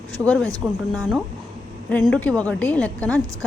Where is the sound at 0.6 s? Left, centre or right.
Centre.